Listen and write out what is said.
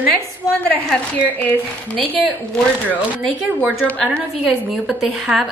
The next one that I have here is Naked Wardrobe. Naked Wardrobe, I don't know if you guys knew, but they have